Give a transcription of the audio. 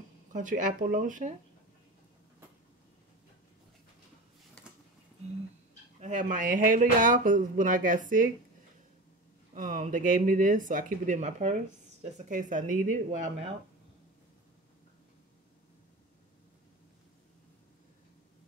Country Apple Lotion. I have my inhaler, y'all, because when I got sick, they gave me this, so I keep it in my purse just in case I need it while I'm out.